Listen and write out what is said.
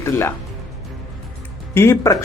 ഈ.